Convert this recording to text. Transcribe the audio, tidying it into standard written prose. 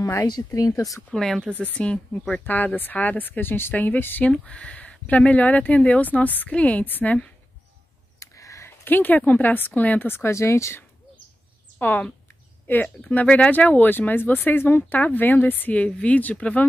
Mais de 30 suculentas assim, importadas, raras, que a gente está investindo para melhor atender os nossos clientes, né? Quem quer comprar suculentas com a gente, ó, na verdade é hoje, mas vocês vão estar vendo esse vídeo